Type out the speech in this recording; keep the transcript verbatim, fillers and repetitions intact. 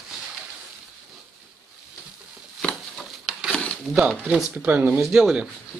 Да, в принципе, правильно мы сделали.